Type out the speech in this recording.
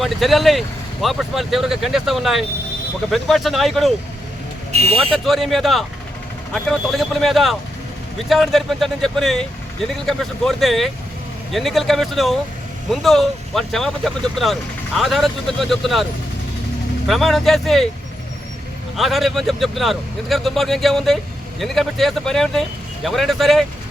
వంటి చర్యల్ని వామపక్ష పార్టీలు తీవ్రంగా ఖండిస్తూ ఉన్నాయి. ఒక ప్రతిపక్ష నాయకుడు ఈ ఓట్ల చోరీ మీద, అక్రమ తొలగింపుల మీద విచారణ జరిపించండి అని చెప్పని ఎన్నికల కమిషన్ కోరితే ఎన్నికల కమిషన్ ముందు వారు క్షమాపణ చెప్పని చెప్తున్నారు, ఆధారం చూపించమని చెప్తున్నారు, ప్రమాణం చేసి ఆధారం ఇవ్వమని చెప్తున్నారు. ఎందుకంటే దుర్మార్గం ఇంకేముంది? ఎన్నికల కమిషన్ చేస్తున్న పని ఏమిటి? ఎవరైనా సరే.